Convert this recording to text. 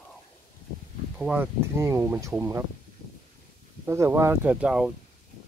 เพราะว่าที่นี่งูมันชุมครับ ถ้าเกิดว่าเกิดจะเอา